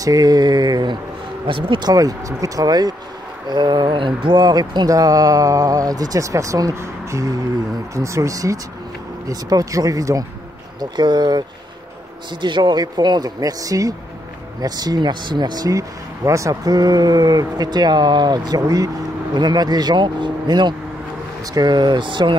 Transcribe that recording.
C'est beaucoup de travail. C'est beaucoup de travail. On doit répondre à des tierces personnes qui nous sollicitent et c'est pas toujours évident. Donc si des gens répondent merci, merci, merci, merci, voilà, ça peut prêter à dire oui, on emmerde les gens, mais non. Parce que si on